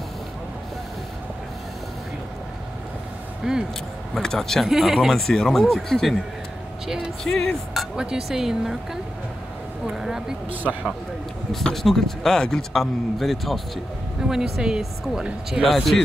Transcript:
ما كنت عطشان، الرومانسية romantic، شتيني. Cheers. Cheers. What do you say in Moroccan or Arabic? بالصحة. شنو قلت؟ قلت I'm very thirsty. When you say skål, cheers. Cheers.